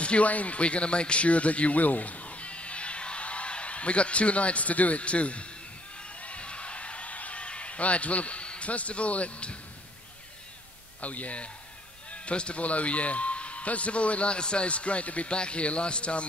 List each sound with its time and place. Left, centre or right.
0.0 s a man's voice: left
6.2 s a sound: left
11.0 s a man's voice: left